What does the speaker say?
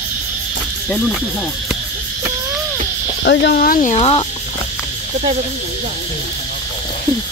Bé luôn chứ sao? Ở trong nó nhở. Cái tay nó.